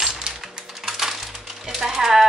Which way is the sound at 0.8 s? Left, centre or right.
Centre.